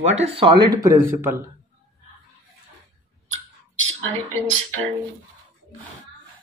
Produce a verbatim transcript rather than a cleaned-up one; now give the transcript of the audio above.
What is solid principle? Solid principle.